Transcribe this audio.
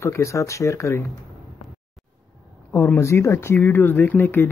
के साथ शेयर करें और मज़ीद अच्छी वीडियोस देखने के।